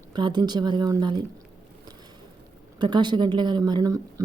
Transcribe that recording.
ప్రార్థించేవారుగా ఉండాలి. ప్రకాష్ గంట్ల గారి మరణం.